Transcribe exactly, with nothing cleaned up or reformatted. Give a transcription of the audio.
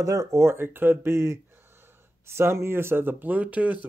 Or it could be some use of the Bluetooth.